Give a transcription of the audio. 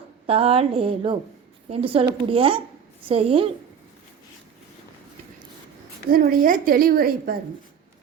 தாலேலோ என்று சொல்லக்கூடிய செய்யுள். இதனுடைய தெளிவுரை பாருங்க.